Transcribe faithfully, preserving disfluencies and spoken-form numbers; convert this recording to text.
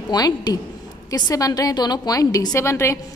Point D. किससे बन रहे हैं दोनों? पॉइंट डी से बन रहे हैं।